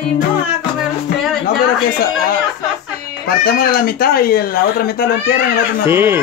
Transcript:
No van a comer ustedes. No, pero que esa, partemos de la mitad y en la otra mitad lo entierran y la otra no. Sí.